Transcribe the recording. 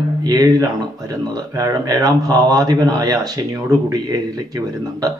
ഏഴിലാണ് വരുന്നത്. വ്യാഴം ഏഴാം ഭാവാധിപനായ ശനിയോടുകൂടി ഏഴിലേക്ക് വരുന്നുണ്ട്.